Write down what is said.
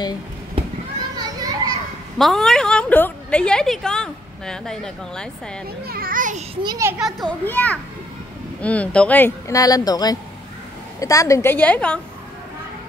Môi thôi không được, để dế đi con. Nè ở đây là còn lái xe nữa. Ơi, nhìn này con tuột nha. Ừ, tuột đi, nay lên tuột đi. Ta đừng kể dế con.